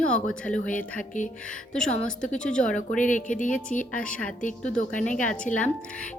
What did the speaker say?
অগোছালো হয়ে থাকে। তো সমস্ত কিছু জড়ো করে রেখে দিয়েছি। আর সাথে একটু দোকানে গেছিলাম।